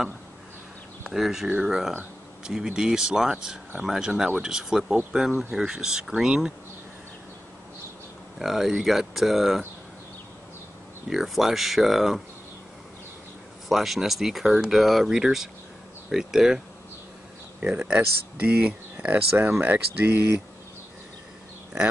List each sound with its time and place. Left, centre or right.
1.0 s speech: centre
8.4 s speech: centre
11.1 s speech: centre
13.7 s speech: centre; by 20.2 s right